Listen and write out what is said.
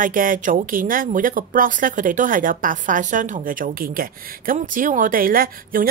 嘅組件咧，每一個 blocks 咧，佢哋都係有8塊相同嘅組件嘅。咁只要我哋咧用一